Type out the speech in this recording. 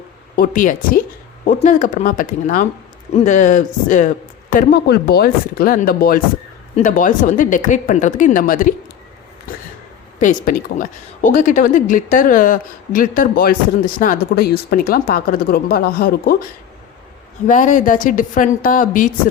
ஒட்டியாச்சு. ஒட்டினதுக்கப்புறமா பார்த்திங்கன்னா இந்த thermocol balls இருக்குல்ல, இந்த பால்ஸை வந்து டெக்கரேட் பண்ணுறதுக்கு இந்த மாதிரி பேஸ்ட் பண்ணிக்கோங்க. உங்ககிட்ட வந்து கிளிட்டர் பால்ஸ் இருந்துச்சுன்னா அது கூட யூஸ் பண்ணிக்கலாம். பார்க்குறதுக்கு ரொம்ப அழகாக இருக்கும். வேறு ஏதாச்சும் டிஃப்ரெண்ட்டாக பீட்ஸ்.